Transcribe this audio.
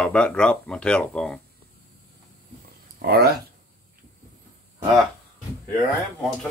I about dropped my telephone. All right. Here I am once